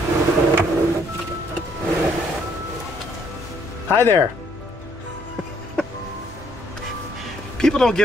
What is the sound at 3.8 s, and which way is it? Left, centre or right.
Speech, left.